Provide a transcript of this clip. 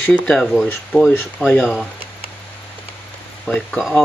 Sitä vois pois ajaa vaikka.